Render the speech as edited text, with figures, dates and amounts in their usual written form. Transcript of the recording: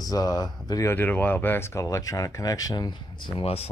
This is a video I did a while back. It's called Electronic Connection. It's in West.